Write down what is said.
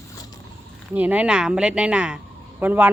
นี่น้อยหน่า เมล็ดน้อยหน่า วันๆ